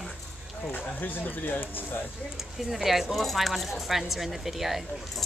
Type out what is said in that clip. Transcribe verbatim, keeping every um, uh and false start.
Cool. And who's in the video today? Who's in the video? All of my wonderful friends are in the video.